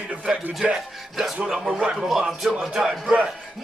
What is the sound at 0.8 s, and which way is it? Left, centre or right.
Speech, centre.